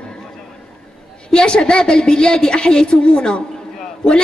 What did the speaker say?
يا شباب البلاد أحييتمونا.